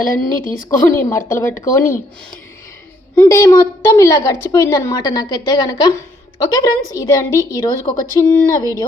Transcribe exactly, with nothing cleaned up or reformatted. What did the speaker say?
అన్నీ తీసుకొని మడతలు పెట్టుకొని డే మొత్తం ఇలా గడిచిపోయిందనమాట నాకైతే కనుక. ఓకే ఫ్రెండ్స్, ఇదే అండి ఈ రోజుకి ఒక చిన్న వీడియో.